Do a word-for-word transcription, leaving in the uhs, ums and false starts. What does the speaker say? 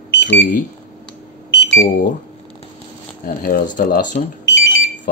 three, four, and here is the last one.